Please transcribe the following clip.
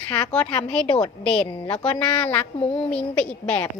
คะก็ทำให้โดดเด่น แล้วก็น่ารักมุ้งมิ้งไปอีกแบบ